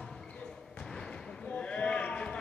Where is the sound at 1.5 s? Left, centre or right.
Left.